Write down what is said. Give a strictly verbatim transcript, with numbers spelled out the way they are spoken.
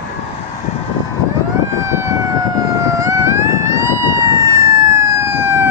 (no speech)